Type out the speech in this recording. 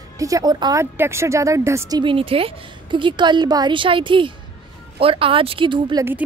ठीक है। और आज टेक्सचर ज़्यादा डस्टी भी नहीं थे क्योंकि कल बारिश आई थी और आज की धूप लगी थी।